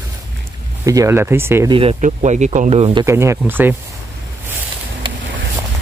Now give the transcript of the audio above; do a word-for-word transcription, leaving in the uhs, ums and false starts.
Bây giờ là Thí sẽ đi ra trước quay cái con đường cho cả nhà cùng xem.